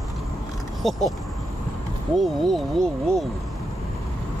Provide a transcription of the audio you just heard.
Wow.